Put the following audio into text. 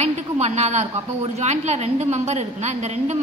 ஜாயிண்ட்டுக்கும் ஒன்னாக தான் இருக்கும். அப்போ ஒரு ஜாயிண்ட்டில் ரெண்டு மெம்பர் இருக்குன்னா இந்த ரெண்டு